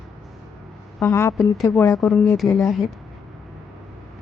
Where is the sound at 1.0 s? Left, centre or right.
Centre.